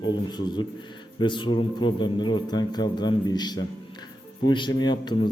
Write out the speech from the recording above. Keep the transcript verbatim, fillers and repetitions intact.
olumsuzluk ve sorun problemleri ortadan kaldıran bir işlem. Bu işlemi yaptığımızda